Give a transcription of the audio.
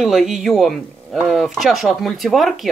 Ее в чашу от мультиварки.